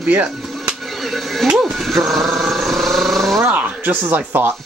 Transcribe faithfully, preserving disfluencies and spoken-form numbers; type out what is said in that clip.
Be it. Woo! Just as I thought.